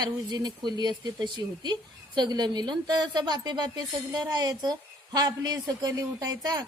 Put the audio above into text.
सार्वजनिक खोली असते तशी होती. सगळं मिळून तसं बापे बापे सगळं राहायचं. हा आपली सकाळी उठायचा.